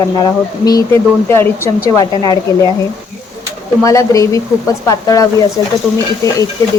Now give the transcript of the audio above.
करणार आहोत. मी इथे 2 ते 2.5 चमचे वाटण ॲड केले आहे. तुम्हाला ग्रेव्ही खूपच पातळ हवी असेल तर तुम्ही इथे 1 ते 1.5.